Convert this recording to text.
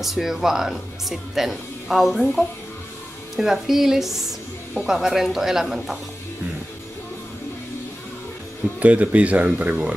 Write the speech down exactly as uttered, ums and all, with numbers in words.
Syy, vaan sitten aurinko, hyvä fiilis, mukava rento elämäntapa. Hmm. Mut töitä piisaa ympäri vuoden.